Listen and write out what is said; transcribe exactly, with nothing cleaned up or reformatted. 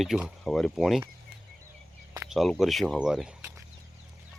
બીજું સવારે પોણી ચાલુ કરીશું સવારે.